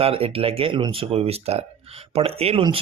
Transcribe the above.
એટલે કે લુન્સીકુઈ વિસ્તાર. પણ એ લુન્સી